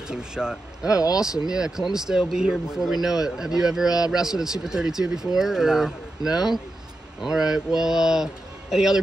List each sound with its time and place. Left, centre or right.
0.1 s speech: centre
0.9 s speech: left
1.2 s speech: centre